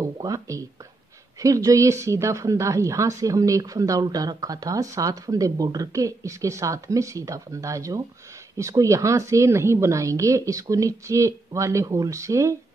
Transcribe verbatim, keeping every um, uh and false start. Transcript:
दो का एक। फिर जो ये सीधा फंदा है, यहाँ से हमने एक फंदा उल्टा रखा था, सात फंदे बॉर्डर के, इसके साथ में सीधा फंदा है जो, इसको यहाँ से नहीं बनाएंगे, इसको नीचे वाले होल से।